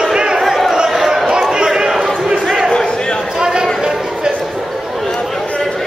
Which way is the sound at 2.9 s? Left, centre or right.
Left.